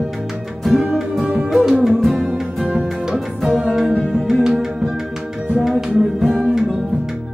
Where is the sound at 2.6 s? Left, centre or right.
Right.